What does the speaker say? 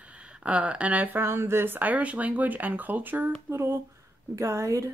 And I found this Irish language and culture little guide.